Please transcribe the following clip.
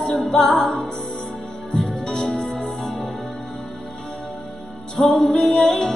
Box. Thank you, Jesus. Told me.